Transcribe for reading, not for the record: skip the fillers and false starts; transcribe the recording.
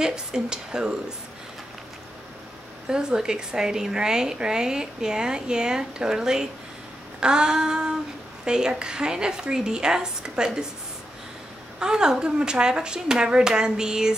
Tips and toes. Those look exciting, right? Right? Yeah, yeah, totally. They are kind of 3D-esque, but this is, I don't know, we'll give them a try. I've actually never done these.